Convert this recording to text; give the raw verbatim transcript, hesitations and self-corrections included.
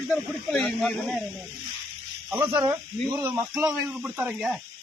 ಕುಡಿತಲ್ಲ ಈ ನೀರು. ಅಲ್ಲ ಸರ್, ಇವ್ರು ಮಕ್ಕಳ ಇವ್ರು ಬಿಡ್ತಾರೆ ಹಿಂಗೆ.